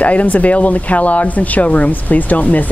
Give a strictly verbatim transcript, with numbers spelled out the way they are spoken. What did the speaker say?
Items available in the catalogs and showrooms. Please don't miss.